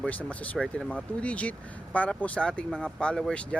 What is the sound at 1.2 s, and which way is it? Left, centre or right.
Speech, left.